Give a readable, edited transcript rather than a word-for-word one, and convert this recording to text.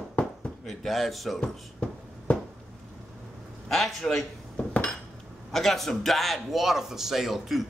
Diet sodas. Actually, I got some diet water for sale too.